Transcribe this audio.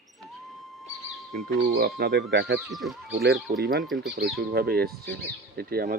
কিন্তু আপনাদের দেখাচ্ছি যে ফুলের পরিমাণ কিন্তু প্রচুরভাবে এসছে। এটি আমাদের।